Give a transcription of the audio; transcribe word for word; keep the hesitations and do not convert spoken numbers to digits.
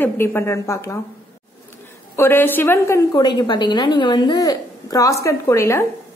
எப்படி பண்ணுறேன்னு பார்க்கலாம். ஒரு சிவன் கண் கூடைக்கு பார்த்தீங்கன்னா நீங்கள் வந்து கிராஸ்கட் கூடையில்.